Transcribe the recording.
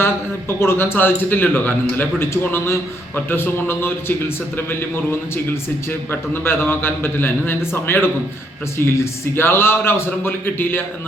ഇപ്പോൾ കൊടുക്കാൻ സാധിച്ചിട്ടില്ലല്ലോ. കാരണം ഇന്നലെ പിടിച്ചു കൊണ്ടുവന്ന് ഒറ്റ ദിവസം കൊണ്ടുവന്ന് ഒരു ചികിത്സ, ഇത്രയും വലിയ മുറിവൊന്നും ചികിത്സിച്ച് പെട്ടെന്ന് ഭേദമാക്കാനും പറ്റില്ല. അതിന് അതിൻ്റെ സമയമെടുക്കും. പക്ഷെ ചികിത്സിക്കാനുള്ള ഒരു അവസരം പോലും കിട്ടിയില്ല.